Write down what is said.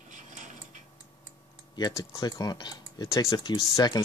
You have to click on it. Takes a few seconds.